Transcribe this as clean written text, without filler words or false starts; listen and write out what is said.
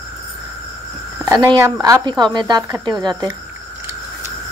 नहीं, आप ही खाओ, मेरे दांत खट्टे हो जाते हैं।